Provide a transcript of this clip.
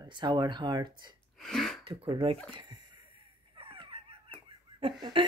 Sour heart to correct.